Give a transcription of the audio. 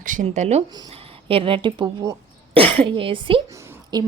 అక్షింతలు, ఎర్రటి పువ్వు వేసి. ఈ.